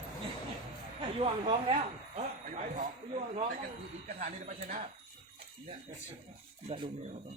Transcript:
ไปอยู่อ่างทองแล้ว ไปอยู่อ่างทอง ไปอยู่อ่างทอง แต่กระถานี่ไปชนะ ได้รูปนี้ครับ